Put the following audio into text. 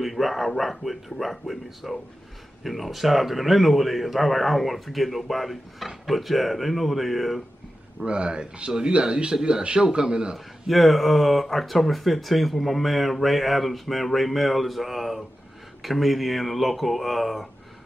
I rock with to rock with me. So, you know, shout out to them. They know who they is. I don't want to forget nobody, but yeah, they know who they is. Right. So you said you got a show coming up. Yeah, October 15th with my man Ray Adams. Man, Ray Mell is a comedian, a local.